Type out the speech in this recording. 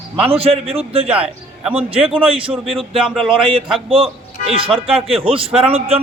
মানুষের বিরুদ্ধে যায় এমন যে কোনো ইস্যুর বিরুদ্ধে আমরা লড়াইয়ে থাকব এই সরকারকে হুঁশ ফেরানোর জন্য।